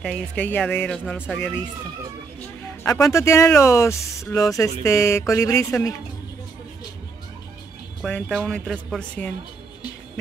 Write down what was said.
Ahí es que hay llaveros, no los había visto. ¿A cuánto tienen los colibríes, amigo? 41 y 3 por 100.